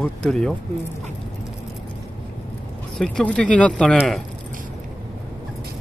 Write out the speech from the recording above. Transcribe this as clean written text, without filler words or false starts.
降ってるよ。積極的になったね。